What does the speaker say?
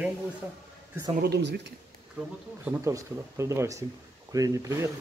Познайомилися. Ти сам родом звідки? Краматорськ. Краматорська, да. Передавай всім Україні привіт.